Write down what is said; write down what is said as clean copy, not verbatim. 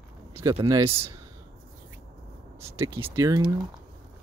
It's got the nice sticky steering wheel.